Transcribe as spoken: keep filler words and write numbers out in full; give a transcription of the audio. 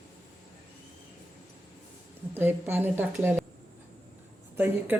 आता हे पाणी टाकलेलं. आता इकडे.